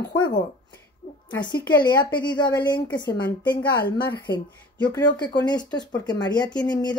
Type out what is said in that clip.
Juego. Así que le ha pedido a Belén que se mantenga al margen. Yo creo que con esto es porque María tiene miedo.